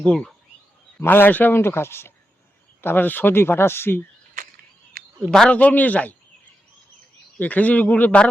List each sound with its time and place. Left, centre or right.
0.0 s a man's voice: centre
0.9 s speech: left
1.5 s speech: left
5.5 s a man's voice: left
7.3 s a man's voice: left